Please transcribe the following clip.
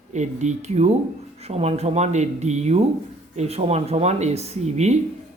এই DQ সমান সমান এই DU, এই সমান সমান এই CB।